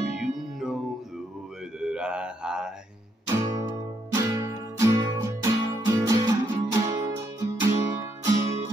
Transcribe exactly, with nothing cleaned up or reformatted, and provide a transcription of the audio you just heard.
You know the way that I.